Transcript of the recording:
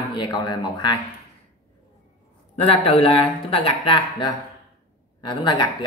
Vậy còn là 1 2. Nó ra trừ là chúng ta gạch ra được. Chúng ta gạch.